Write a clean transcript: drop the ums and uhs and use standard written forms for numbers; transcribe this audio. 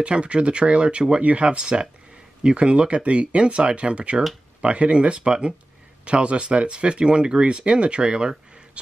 The temperature of the trailer to what you have set. You can look at the inside temperature by hitting this button. It tells us that it's 51 degrees in the trailer.